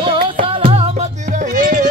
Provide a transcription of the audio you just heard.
सलामत रहे।